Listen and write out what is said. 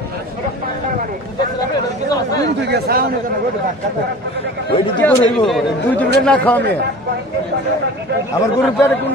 ওইটি কি করে দুই দিন না খাওয়া মেয়ে আমার গরুর পেটে।